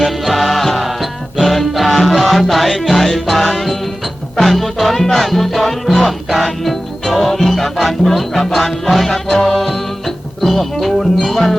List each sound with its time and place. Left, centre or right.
0.0 s music: centre